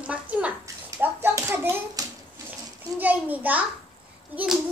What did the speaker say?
마지막 역전카드 등장입니다. 이게.